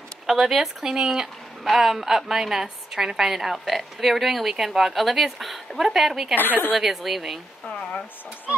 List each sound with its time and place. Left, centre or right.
0.3 s speech: centre
6.3 s a woman's voice: left
6.8 s speech: centre